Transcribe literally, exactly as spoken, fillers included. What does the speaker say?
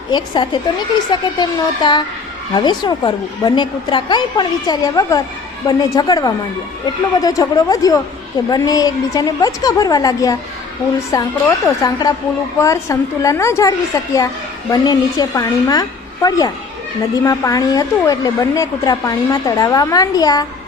એક સાથે તો નીકળી શકે તેમ નહોતા. હવે શું કરવું? બંને કૂતરા કંઈ પણ વિચાર્યા વગર બંને ઝઘડવા માંડ્યા. એટલો બધો ઝઘડો વધ્યો કે બંને એકબીજાને બચકા ભરવા લાગ્યા. પુલ સાંકડો હતો. સાંકડા પુલ ઉપર સમતુલા ન જાળવી શક્યા. બંને નીચે પાણીમાં પડ્યા. નદીમાં પાણી હતું એટલે બંને કૂતરા પાણીમાં તણાવા માંડ્યા.